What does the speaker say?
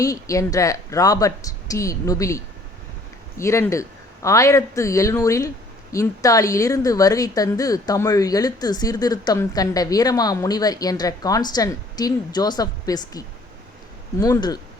என்ற Robert D Nobili. 2. 1700இல் இத்தாலியிலிருந்து வருகை தந்து தமிழ் எழுத்து சீர்திருத்தம் கண்ட வீரமாமுனிவர் என்ற கான்ஸ்டன்டின் ஜோசப் பெஸ்கி. 3.